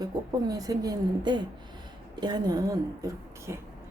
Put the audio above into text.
꽃봉이 생기는데 얘는 이렇게.